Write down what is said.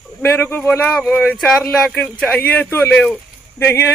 मेरे को बोला 4 लाख चाहिए तो ले, नहीं।